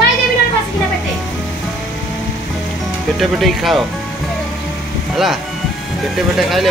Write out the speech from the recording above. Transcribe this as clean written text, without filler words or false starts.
ପେଟେ ପେଟେଇ ଖାଅ ହେଲା, ପେଟେ ପେଟେ ଖାଇଲେ।